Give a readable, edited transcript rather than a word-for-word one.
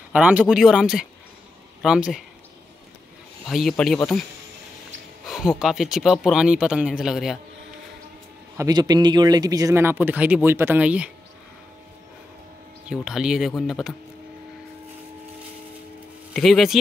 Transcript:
आराम से कूदियो, आराम से आराम से। भाई ये पड़ी है पतंग, वो काफ़ी अच्छी पुरानी पतंग है ऐसा लग रहा है। अभी जो पिन्नी की उड़ रही थी पीछे से मैंने आपको दिखाई थी वही पतंग है ये। ये उठा लिए देखो इनने पतंग, दिखाइए कैसी है।